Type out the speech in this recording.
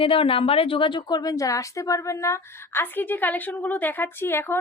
দেওয়া নাম্বারে যোগাযোগ করবেন যারা আসতে পারবেন না। আজকে যে কালেকশনগুলো দেখাচ্ছি এখন।